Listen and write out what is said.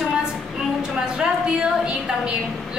Mucho más rápido y también.